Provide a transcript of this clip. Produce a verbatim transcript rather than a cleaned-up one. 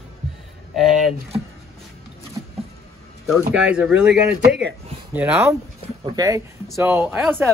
And those guys are really gonna dig it, you know? Okay, so I also have